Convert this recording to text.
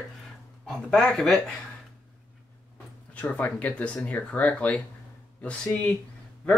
On the back of it, not sure if I can get this in here correctly, you'll see very